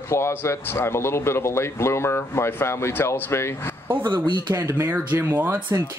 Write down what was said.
Closet. I'm a little bit of a late bloomer, my family tells me. Over the weekend, Mayor Jim Watson